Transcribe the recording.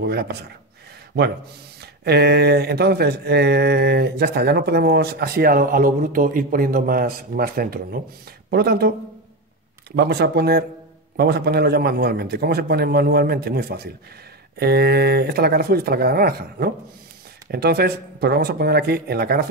Volverá a pasar. Bueno, entonces, ya está, ya no podemos así a lo bruto ir poniendo más centros, ¿no? Por lo tanto, vamos a ponerlo ya manualmente. ¿Cómo se pone manualmente? Muy fácil. Esta es la cara azul y esta es la cara naranja, ¿no? Entonces, pues vamos a poner aquí en la cara azul.